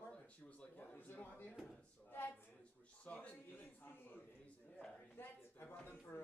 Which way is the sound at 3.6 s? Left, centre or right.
Left.